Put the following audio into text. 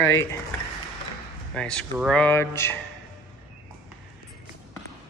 Right. Nice garage.